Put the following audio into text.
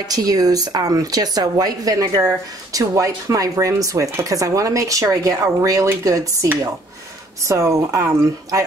To use just a white vinegar to wipe my rims with because I want to make sure I get a really good seal. So I